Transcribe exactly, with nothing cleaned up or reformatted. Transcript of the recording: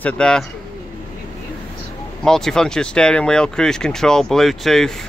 There. Multifunction steering wheel, cruise control, Bluetooth.